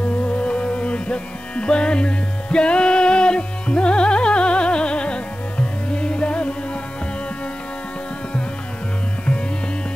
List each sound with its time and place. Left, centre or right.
0.4 s music: left